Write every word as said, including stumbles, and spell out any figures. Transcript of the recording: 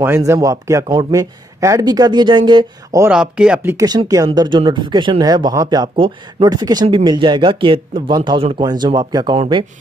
Coins हैं वो आपके अकाउंट में ऐड भी कर दिए जाएंगे और आपके एप्लीकेशन के अंदर जो नोटिफिकेशन है वहाँ पे आपको नोटिफिकेशन भी मिल जाएगा कि one thousand coins हैं वो आपके अकाउंट में।